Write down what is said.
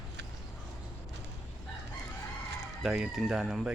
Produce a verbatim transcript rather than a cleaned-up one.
Dahil yung tindahan ng bike.